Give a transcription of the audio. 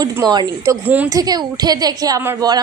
Good morning. তো ঘুম থেকে উঠে দেখে আমার বর।